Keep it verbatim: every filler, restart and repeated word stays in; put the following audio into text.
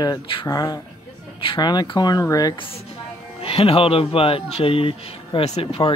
Tri Tyrannicorn Rex and Autobot Jurassic Park.